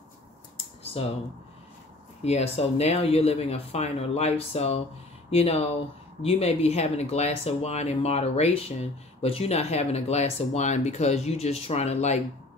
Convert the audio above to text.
So, yeah, so now you're living a finer life. So, you know, you may be having a glass of wine in moderation, but you're not having a glass of wine because you just trying to like